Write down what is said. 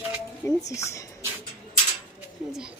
এনেছিস? এই যে।